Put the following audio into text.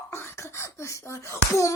Arkadaşlar.